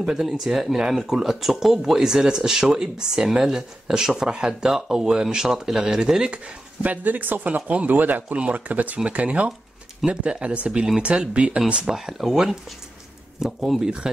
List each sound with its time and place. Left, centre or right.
0.0 s speech: centre
6.8 s speech: right
11.8 s speech: centre